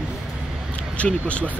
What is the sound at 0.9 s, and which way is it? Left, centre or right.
Speech, centre.